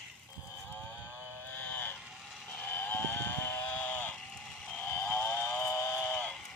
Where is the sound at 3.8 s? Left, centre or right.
Left.